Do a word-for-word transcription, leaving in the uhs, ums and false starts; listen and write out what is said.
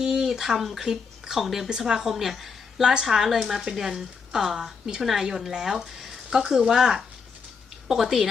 ที่ทำคลิปของเดือนพฤษภาคมเนี่ยล่าช้าเลยมาเป็นเดือนเอ่อมิถุนายนแล้ว ก็คือว่า ปกติ